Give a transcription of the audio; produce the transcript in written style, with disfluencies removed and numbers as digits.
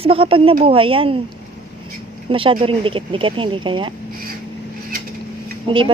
Baka pag nabuhay yan, masyado ring dikit-dikit, hindi kaya? Hindi ba?